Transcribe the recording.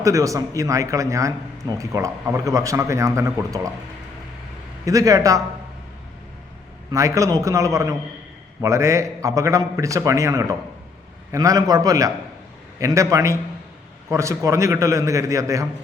10 ദിവസം ഈ നായ്ക്കളെ ഞാൻ നോക്കിക്കോളാം, അവർക്ക് ഭക്ഷണമൊക്കെ ഞാൻ തന്നെ കൊടുത്തോളാം. ഇത് കേട്ട നായ്ക്കളെ നോക്കുന്ന ആൾ പറഞ്ഞു, വളരെ അപകടം പിടിച്ച പണിയാണ് കേട്ടോ, എന്നാലും കുഴപ്പമില്ല, എന്റെ പണി കുറച്ച് കുറഞ്ഞു കിട്ടുമല്ലോ എന്ന് കരുതി അദ്ദേഹം.